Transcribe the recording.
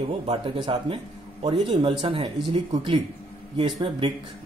वो वाटर के साथ में, और ये जो इमल्शन है इजीली क्विकली ये इसमें ब्रिक।